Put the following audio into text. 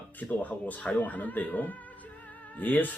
기도하고 사용하는데요. 예수.